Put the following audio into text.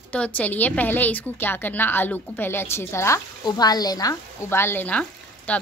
तो चलिए पहले इसको क्या करना, आलू को पहले अच्छी तरह उबाल लेना। तो।